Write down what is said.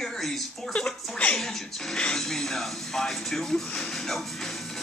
He's 4 foot 14 inches. Does mean 5'2"? Nope.